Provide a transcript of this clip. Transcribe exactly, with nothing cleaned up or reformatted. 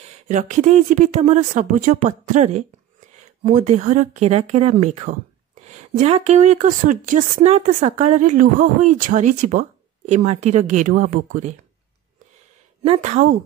ରଖିଦେଇଯିବି ତମର ସବୁଜ ପତ୍ରରେ ମୋ ଦେହର କେରା କେରା ମେଘ, ଯାହା କେଉଁ ଏକ ସୂର୍ଯ୍ୟସ୍ନାତ ସକାଳରେ ଲୁହ ହୋଇ ଝରିଯିବ ଏ ମାଟିର ଗେରୁଆ ବୁକୁରେ। ନା ଥାଉ।